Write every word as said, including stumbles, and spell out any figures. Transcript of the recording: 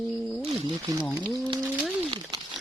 ยนี่พี่น้องเอ้ย